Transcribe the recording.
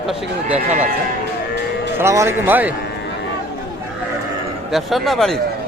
পাশে কিন্তু দেশাল আছে। সালাম আলাইকুম ভাই, ব্যবসার না বাড়ির?